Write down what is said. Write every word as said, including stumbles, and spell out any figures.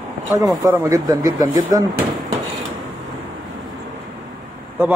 حاجة محترمه جدا جدا جدا. طبعا.